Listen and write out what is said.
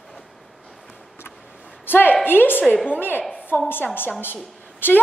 所以以水不灭，风向相续。只要。